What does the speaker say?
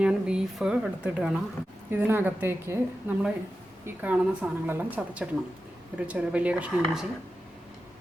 ഞാൻ ബീഫ് എടുത്തിടുകയാണ്. ഇതിനകത്തേക്ക് നമ്മൾ ഈ കാണുന്ന സാധനങ്ങളെല്ലാം ചതച്ചിടണം. ഒരു ചെറിയ വലിയ കഷ്ണം ഇഞ്ചി.